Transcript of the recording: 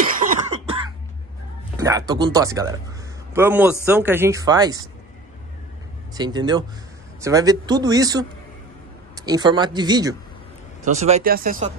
Ah, tô com tosse, galera. Promoção que a gente faz. Você entendeu? Você vai ver tudo isso em formato de vídeo. Então você vai ter acesso a